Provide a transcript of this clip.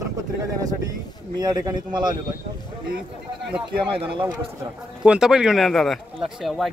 पत्रिका देण्यासाठी मी या ठिकाणी तुम्हाला आलेलो आहे की नक्की या मैदानाला उपस्थित राहा. कोणता बैल घेऊन येणार दादा? लक्ष.